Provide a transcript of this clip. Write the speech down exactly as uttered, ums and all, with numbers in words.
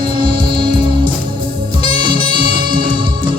(no speech)